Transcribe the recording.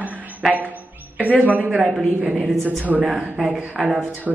Like, if there's one thing that I believe in, it is a toner. Like, I love toner.